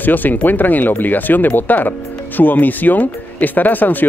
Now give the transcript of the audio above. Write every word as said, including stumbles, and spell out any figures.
Se encuentran en la obligación de votar. Su omisión estará sancionada.